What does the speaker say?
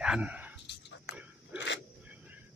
Yan.